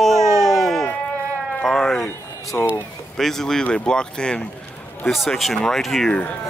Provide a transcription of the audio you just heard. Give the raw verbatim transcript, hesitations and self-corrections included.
All right, so basically they blocked in this section right here.